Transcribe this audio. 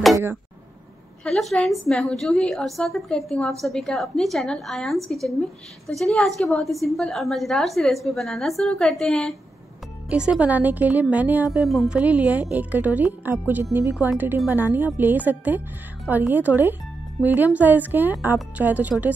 आएगा। Hello friends, मैं हूं जूही और स्वागत करती हूं आप सभी का अपने चैनल आयांस किचन में। तो चलिए आज के बहुत ही सिंपल और मज़ेदार सी रेसिपी बनाना शुरू करते हैं। इसे बनाने के लिए मैंने यहाँ पे मूंगफली लिया है एक कटोरी। आपको जितनी भी क्वांटिटी में बनानी है आप ले सकते हैं। और ये थोड़े मीडियम साइज़ के हैं, आप चाहे तो छोटे।